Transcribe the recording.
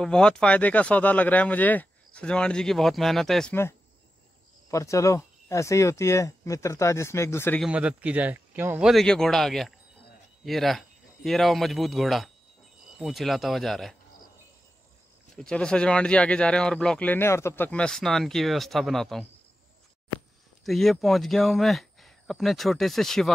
तो बहुत फ़ायदे का सौदा लग रहा है मुझे। सजवान जी की बहुत मेहनत है इसमें, पर चलो ऐसे ही होती है मित्रता जिसमें एक दूसरे की मदद की जाए। क्यों, वो देखिए घोड़ा आ गया, ये रहा वो मजबूत घोड़ा, पूंछ हिलाता हुआ जा रहा है। तो चलो सजवान जी आगे जा रहे हैं और ब्लॉक लेने, और तब तक मैं स्नान की व्यवस्था बनाता हूँ। तो ये पहुँच गया हूँ मैं अपने छोटे से शिवा।